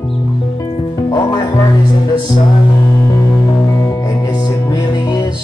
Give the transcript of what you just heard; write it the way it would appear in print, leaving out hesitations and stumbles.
All my heart is in the sun, and yes, it really is.